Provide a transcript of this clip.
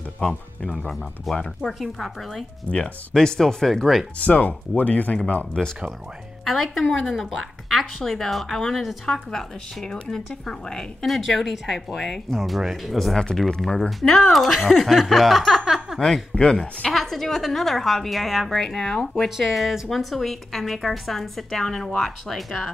The pump, you know what I'm talking about, the bladder. Working properly. Yes, they still fit great. So what do you think about this colorway? I like them more than the black. Actually though, I wanted to talk about this shoe in a different way, in a Jody type way. Oh great, does it have to do with murder? No! Oh, thank God. Thank goodness. It has to do with another hobby I have right now, which is once a week I make our son sit down and watch like a